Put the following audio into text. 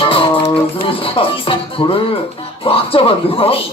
수비수가 볼을 꽉 잡았네요.